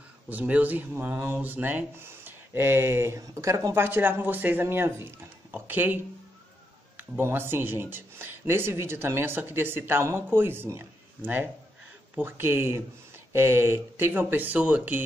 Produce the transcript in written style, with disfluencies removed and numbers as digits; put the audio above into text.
os meus irmãos, né? Eu quero compartilhar com vocês a minha vida, ok? Bom, assim, gente, nesse vídeo também eu só queria citar uma coisinha, né? Porque teve uma pessoa que